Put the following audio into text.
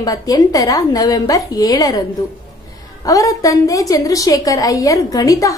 1988ರ November 7ರಂದು. ಅವರ ತಂದೆ ಚಂದ್ರಶೇಖರ್ ಅಯ್ಯರ್ ಗಣಿತ.